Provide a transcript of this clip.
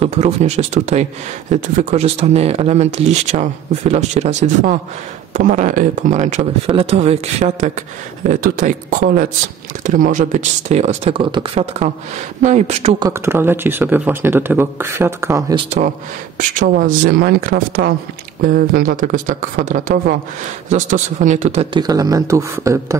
Również jest tutaj wykorzystany element liścia w ilości razy 2, pomarańczowy, fioletowy kwiatek, tutaj kolec, który może być z tego oto kwiatka, no i pszczółka, która leci sobie właśnie do tego kwiatka. Jest to pszczoła z Minecrafta, więc dlatego jest tak kwadratowa. Zastosowanie tutaj tych elementów tak.